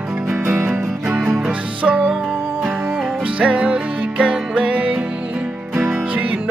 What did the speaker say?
So Sally can wait. She